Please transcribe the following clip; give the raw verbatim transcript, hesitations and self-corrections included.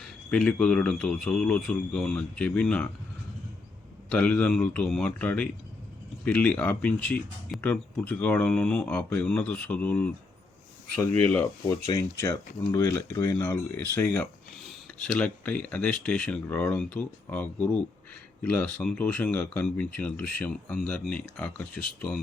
పెళ్లి కుదరడంతో చదువులో చురుగ్గా ఉన్న జబీనా తల్లిదండ్రులతో మాట్లాడి పెళ్లి ఆపించి ఇంటర్ పూర్తి కావడంలోనూ ఆపై ఉన్నత చదువులు చదివేలా ప్రోత్సహించారు. రెండు వేల ఇరవై నాలుగు ఎస్ఐగా సెలెక్ట్ అయి అదే స్టేషన్కి రావడంతో ఆ గురువు ఇలా సంతోషంగా కనిపించిన దృశ్యం అందరినీ ఆకర్షిస్తోంది.